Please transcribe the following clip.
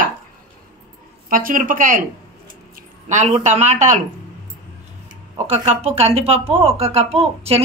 పచ్చిమిరపకాయలు, 4 టమాటాలు, 1 కప్పు కందిపప్పు, 1 కప్పు.